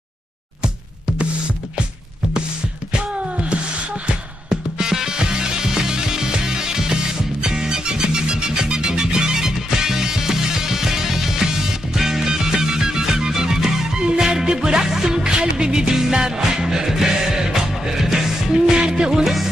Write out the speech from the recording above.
Nerede bıraktım kalbimi bilmem. Nerede unuttum.